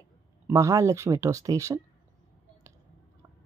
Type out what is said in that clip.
Mahalakshmi metro station.